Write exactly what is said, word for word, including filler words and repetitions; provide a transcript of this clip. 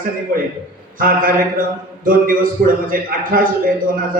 अडचणीमुळे हा कार्यक्रम दोन दिवस पुढे, म्हणजे अठरा जुलै दोन हजार.